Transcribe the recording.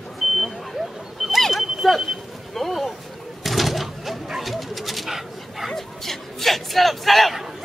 Slalom, slalom.